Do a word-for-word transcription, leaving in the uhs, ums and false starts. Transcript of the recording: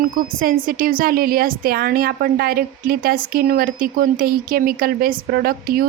खूप सेन्सिटिव्ह झालेली असते आणि आपण डायरेक्टली त्या स्किनवरती कोणतेही chemical based product use.